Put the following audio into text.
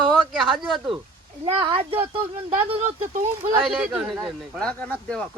હો કે હાજો તું? એટલે હાજો તો મને દાદો નતો તો હું ભલા. નહીં, નહીં, નહીં, નહીં. ભડાકા નથી દેવા.